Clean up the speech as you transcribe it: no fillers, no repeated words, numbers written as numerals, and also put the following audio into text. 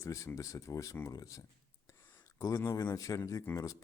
88 році. Коли новий навчальний рік ми